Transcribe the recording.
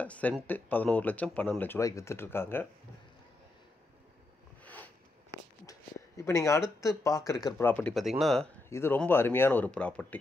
Cent 11 லட்சம் 12 லட்ச ரூபாய்க்கு விற்றுட்ருக்காங்க. இப்போ நீங்கள் அடுத்து பார்க்க இருக்கிற ப்ராப்பர்ட்டி பார்த்தீங்கன்னா இது ரொம்ப அருமையான ஒரு ப்ராப்பர்ட்டி.